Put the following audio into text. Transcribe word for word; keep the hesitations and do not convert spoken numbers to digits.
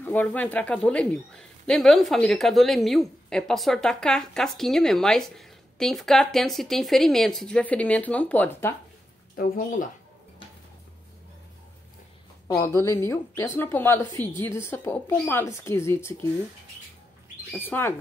Agora eu vou entrar com a Dolemil. Lembrando, família, que a Dolemil é pra soltar ca- casquinha mesmo, mas tem que ficar atento se tem ferimento. Se tiver ferimento, não pode, tá? Então, vamos lá. Ó, Dolemil, pensa na pomada fedida, essa pomada esquisita isso aqui, viu? É só uma